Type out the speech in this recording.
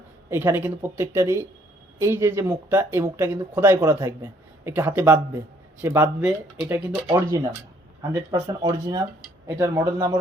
এখানে কিন্তু প্রত্যেকটারই এই যে যে মুখটা, এই মুখটা কিন্তু খোদাই করা থাকবে, একটু হাতে বাঁধবে, সে বাঁধবে। এটা কিন্তু অরিজিনাল, 100% অরিজিনাল। এটার মডেল নাম্বার।